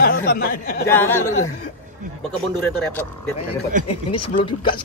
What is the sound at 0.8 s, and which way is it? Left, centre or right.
Speech, centre.